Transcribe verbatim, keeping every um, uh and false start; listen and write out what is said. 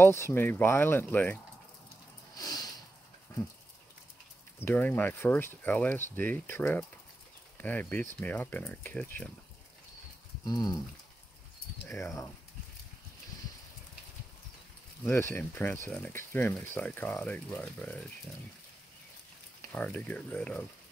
Me violently during my first L S D trip. Yeah, he beats me up in her kitchen. Mm. Yeah. This imprints an extremely psychotic vibration. Hard to get rid of.